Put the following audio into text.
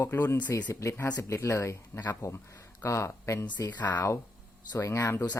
วกรุ่น 40 ลิตร 50 ลิตรเลยนะครับผมก็เป็นสีขาวสวยงามดูสะ